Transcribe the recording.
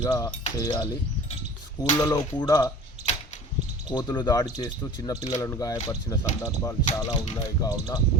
చేయాలి. స్కూళ్ళలో కూడా కోతులు దాడి చేస్తూ చిన్నపిల్లలను గాయపరిచిన సందర్భాలు చాలా ఉన్నాయి. కావున.